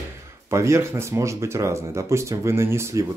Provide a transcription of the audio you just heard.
Поверхность может быть разной. Допустим, вы нанесли вот